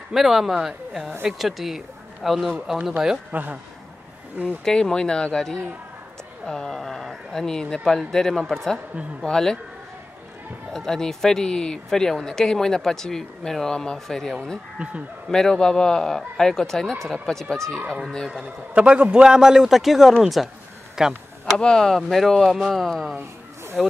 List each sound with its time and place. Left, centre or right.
0.1 s speech: centre
3.3 s speech: right
4.6 s speech: centre
10.7 s speech: centre
14.8 s speech: centre
15.2 s speech: centre
18.4 s a man's voice: centre
21.5 s speech: centre